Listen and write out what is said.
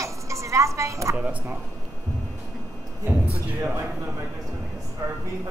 This is a Raspberry Pi. Okay, that's not. Yeah, put your microphone right next to it, I guess. Or we have.